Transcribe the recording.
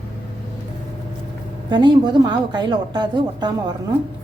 பிணையும் போது மாவு கையில் ஒட்டாது, ஒட்டாமல் வரணும்.